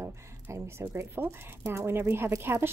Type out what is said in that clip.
I'm so grateful. Now, whenever you have a cabochon